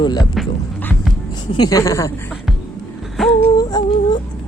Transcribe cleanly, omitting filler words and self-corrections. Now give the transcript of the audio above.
Love ko. Au, au.